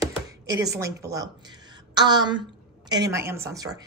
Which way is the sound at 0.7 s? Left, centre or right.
Centre.